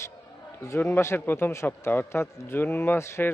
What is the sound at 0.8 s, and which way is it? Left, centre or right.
A man's voice, left.